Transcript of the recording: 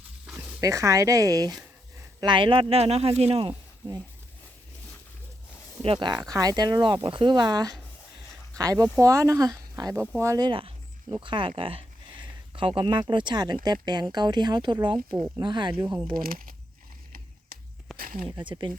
ไปขายได้ หลายล็อตแล้วนะคะพี่น้องนี่ แล้วก็ขายแต่ละรอบก็คือว่า ขายบ่พอนะคะ ขายบ่พอเลยล่ะ ลูกค้าก็ เขาก็มักรสชาติตั้งแต่แปลงเก่าที่เขาทดลองปลูกเนาะคะอยู่ข้างบน นี่ก็จะเป็น